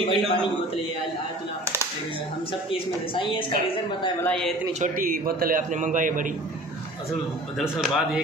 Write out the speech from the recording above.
बड़ी पानी की बोतल है आयतुल्लाह हम सब की इसमें से। सही है, इसका रीज़न बताए भला, ये इतनी छोटी बोतल आपने मंगवाई है बड़ी। असल दरअसल बात ये।